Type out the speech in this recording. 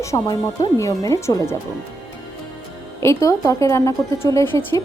সময় মতো নিয়ম মেনে চলে যাব। এই তো তরকারি রান্না করতে চলে এসেছি।